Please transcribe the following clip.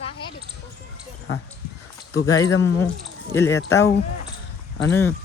હા, તો ગાઈઝ, હું એ લેતા આવું અને.